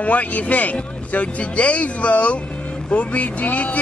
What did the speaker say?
What you think. So today's vote will be, do you